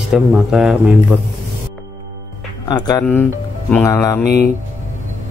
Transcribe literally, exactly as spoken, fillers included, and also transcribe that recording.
Sistem, maka mainboard akan mengalami.